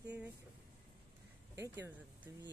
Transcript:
9. Эти уже 2.